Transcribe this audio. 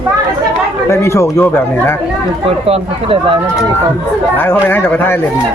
ได้มีโชคอยู่แบบนี้นะ เปิดก่อนที่ได้หลายนาทีก่อน หลายเขาไปนั่งจากไปไทยเล่น